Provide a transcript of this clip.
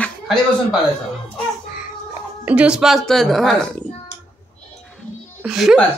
खाली बसून पाजायचं. ज्यूस पाजतोय तो, हा. नीट पाज.